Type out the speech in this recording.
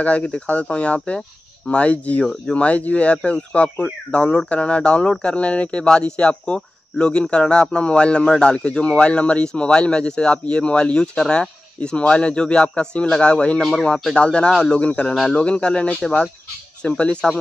लगा के दिखा देता हूँ। यहाँ पे माई जियो, जो माई जियो ऐप है उसको आपको डाउनलोड कराना है। डाउनलोड कर लेने के बाद इसे आपको लॉगिन कराना है अपना मोबाइल नंबर डाल के। जो मोबाइल नंबर इस मोबाइल में, जैसे आप ये मोबाइल यूज कर रहे हैं, इस मोबाइल में जो भी आपका सिम लगा है वही नंबर वहाँ पे डाल देना है और लॉगिन कर लेना है। लॉगिन कर लेने के बाद सिंपली से आप।